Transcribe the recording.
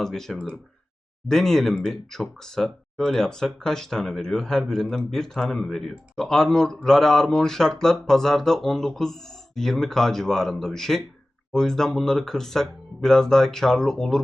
Vazgeçebilirim. Deneyelim bir çok kısa. Şöyle yapsak kaç tane veriyor? Her birinden bir tane mi veriyor? Şu armor, rare armor shardlar pazarda 19-20K civarında bir şey. O yüzden bunları kırsak biraz daha karlı olur.